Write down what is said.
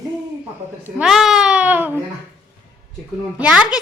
ಪಾಪ. Wow. Chicken. ಯಾರಿಗೆ?